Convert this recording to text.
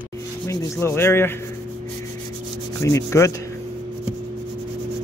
Clean this little area. Clean it good.